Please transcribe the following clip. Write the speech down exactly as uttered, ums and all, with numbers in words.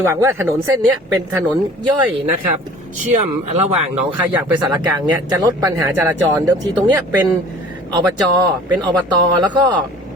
หวังว่าถนนเส้นนี้เป็นถนนย่อยนะครับ เชื่อมระหว่างหนองคาอย่างไปสารกลางเนี่ยจะลดปัญหาจราจรเดิมทีตรงเนี้ยเป็นอบจเป็นอบตแล้วก็